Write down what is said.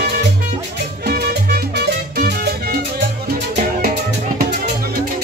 (no speech)